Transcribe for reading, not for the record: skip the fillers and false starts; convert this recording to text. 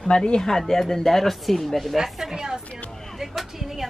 Marie hade jag den där och silverväska. Lägg bort tidningen.